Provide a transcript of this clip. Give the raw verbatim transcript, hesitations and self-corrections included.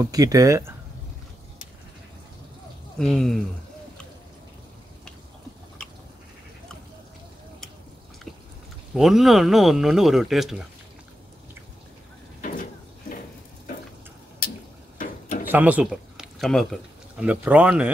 முக்கிட்டு ம் ஒன்று ஒன்று ஒன்று ஒன்று ஒரு டேஸ்ட்டுங்க. செம்ம சூப்பர், செம்ம சூப்பர். அந்த ப்ரானு.